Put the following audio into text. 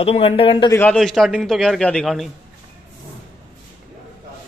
तुम घंटे घंटे दिखा दो स्टार्टिंग तो खैर क्या दिखानी।